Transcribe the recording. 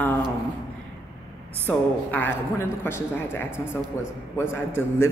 So one of the questions I had to ask myself was, was I delivering?